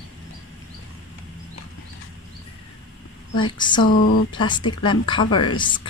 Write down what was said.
Wexo plastic lamp covers.